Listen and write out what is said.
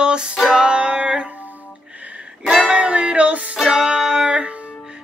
Star. You're my little star.